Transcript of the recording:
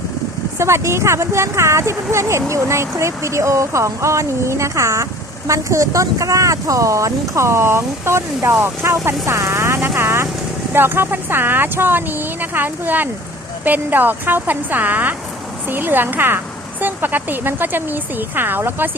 สวัสดีค่ะเพื่อนๆค่ะที่เพื่อนๆเห็นอยู่ในคลิปวิดีโอของอ้อนี้นะคะ มันคือต้นกล้าถอนของต้นดอกข้าวพรรษานะคะ ดอกข้าวพรรษาช่อนี้นะคะเพื่อนๆเป็นดอกข้าวพรรษาสีเหลืองค่ะ ซึ่งปกติมันก็จะมีสีขาวแล้วก็สี